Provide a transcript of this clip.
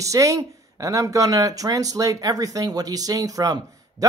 Saying, and I'm gonna translate everything what he's saying from